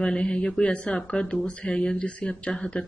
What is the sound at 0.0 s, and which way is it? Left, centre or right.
Speech, left.